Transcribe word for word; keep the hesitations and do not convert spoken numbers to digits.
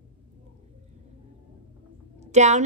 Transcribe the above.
Down.